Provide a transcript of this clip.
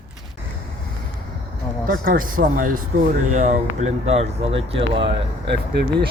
Така ж сама історія, в бліндаж залетіла FPV.